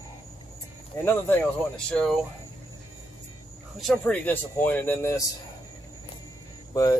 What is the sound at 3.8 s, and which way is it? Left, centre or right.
Speech, centre.